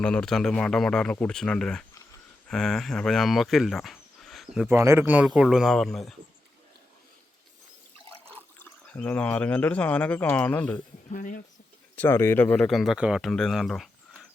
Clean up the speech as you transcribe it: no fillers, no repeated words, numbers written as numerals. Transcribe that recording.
നിർത്താണ്ട് മട മടാറിന് കുടിച്ചിട്ടുണ്ടല്ലേ. അപ്പം ഞമ്മക്കില്ല, ഇത് പണിയെടുക്കണവർക്കുള്ളൂ എന്നാ പറഞ്ഞത്. എന്താ നാരങ്ങന്റെ ഒരു സാധനമൊക്കെ കാണുന്നുണ്ട്. അറിയില്ല പോലൊക്കെ എന്താ കാട്ടണ്ടേന്ന് കണ്ടോ.